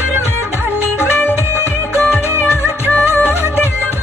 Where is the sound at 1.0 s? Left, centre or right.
Left.